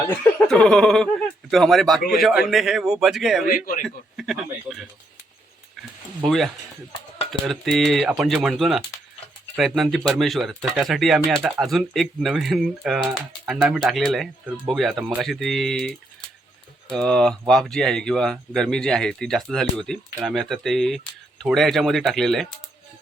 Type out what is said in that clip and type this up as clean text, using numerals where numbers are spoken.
तो हमारे बाकी के जो अंडे हैं वो बच गए अभी. एक और, एक और, हाँ, एक और. बघूया. तर ते आपण जे म्हणतो ना, प्रयत्नांती परमेश्वर, तर त्यासाठी आम्ही आता अजून एक नवीन अंडा आम्ही टाकलेला आहे. तर बघूया आता. मगाशी ती वाफ जी आहे किंवा गरमी जी आहे ती जास्त झाली होती, तर आम्ही आता ते थोड्या ह्याच्यामध्ये टाकलेलं आहे.